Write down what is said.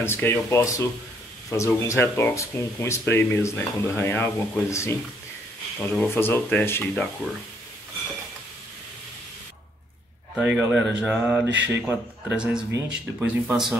Que aí eu posso fazer alguns retoques com spray mesmo, né? Quando arranhar, alguma coisa assim. Então já vou fazer o teste aí da cor. Tá aí, galera, já lixei com a 320, depois vim passando.